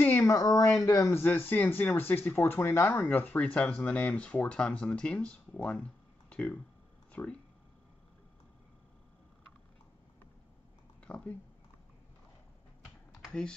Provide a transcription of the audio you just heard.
Team Randoms, CNC number 6429. We're going to go 3 times on the names, 4 times on the teams. 1, 2, 3. Copy. Paste.